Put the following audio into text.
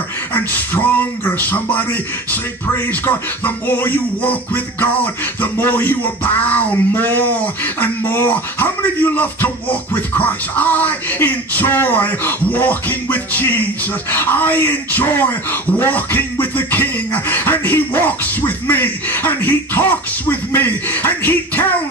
And stronger. Somebody say, praise God. The more you walk with God, the more you abound more and more. How many of you love to walk with Christ? I enjoy walking with Jesus. I enjoy walking with the King, and he walks with me, and he talks with me, and he tells